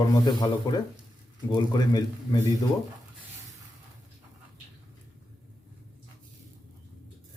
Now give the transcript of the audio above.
ওর মধ্যে ভালো করে গোল করে মেলিয়ে দেবো।